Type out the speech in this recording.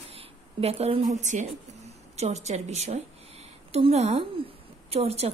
ব্যাকরণ হচ্ছে চর্চার বিষয়, তোমরা চর্চা।